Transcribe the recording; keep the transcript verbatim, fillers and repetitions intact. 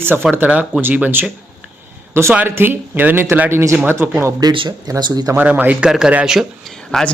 સફળતા કુંજી બનશે. દોસ્તો, આ રીતથી રેવન્યુ તલાટીની જે મહત્વપૂર્ણ અપડેટ છે તેના સુધી તમારા માહિતગાર કર્યા છે. આજ.